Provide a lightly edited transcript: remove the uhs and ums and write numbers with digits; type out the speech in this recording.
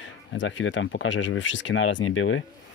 Za chwilę tam pokażę, żeby wszystkie naraz nie były.